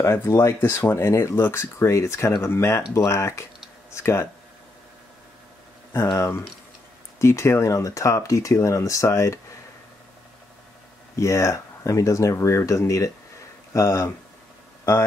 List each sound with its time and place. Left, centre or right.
0.0 s speech: left
6.1 s speech: left
11.1 s speech: left